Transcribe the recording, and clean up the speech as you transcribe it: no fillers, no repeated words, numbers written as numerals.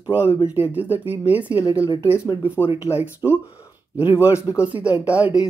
Probability exists that we may see a little retracement before it likes to reverse, because see, the entire day